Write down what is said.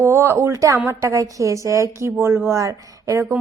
ও উল্টে আমার টাকায় খেয়েছে, কি বলবো আর এরকম।